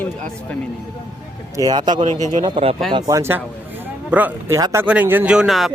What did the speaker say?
As feminine. Ihatag ko ning Junjuna para pagkakuan siya. Bro, ihatag ko ning Junjuna.